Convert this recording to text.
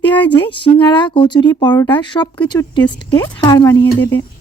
হয় যে সিঙ্গারা, কচুরি, পরোটা সব কিছুর টেস্টকে হার মানিয়ে দেবে।